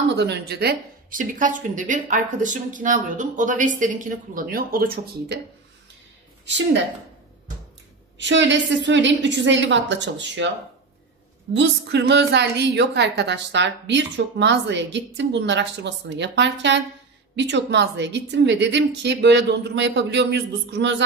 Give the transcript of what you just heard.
Almadan önce de işte birkaç günde bir arkadaşımınkini alıyordum. O da Vestel'inkini kullanıyor. O da çok iyiydi. Şimdi şöyle size söyleyeyim, 350 wattla çalışıyor. Buz kırma özelliği yok arkadaşlar. Birçok mağazaya gittim bunun araştırmasını yaparken. Birçok mağazaya gittim ve dedim ki böyle dondurma yapabiliyor muyuz? Buz kırma özelliği.